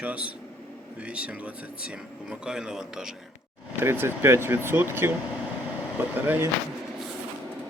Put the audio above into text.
Час 8:27. Вмикаю навантаження. 35% батареї.